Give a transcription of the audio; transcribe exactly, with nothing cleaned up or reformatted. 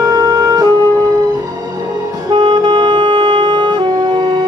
(no speech)